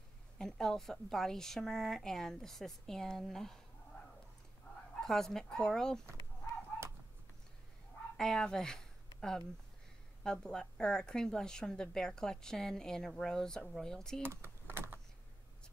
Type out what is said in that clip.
An e.l.f. Body Shimmer, and this is in Cosmic Coral. I have a cream blush from the Bare Collection in Rose Royalty. It's